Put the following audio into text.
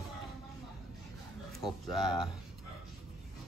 Hộp.